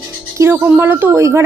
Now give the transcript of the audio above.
কীরকম বলো তো, ওই ঘরে।